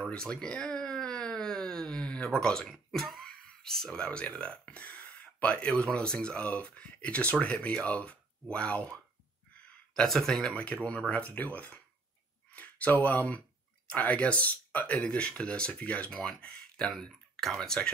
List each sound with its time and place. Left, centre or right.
0.1 s speech: centre